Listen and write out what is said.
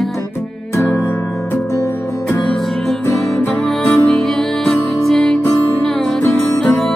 I know. 'Cause you remind me every day I'm not enough.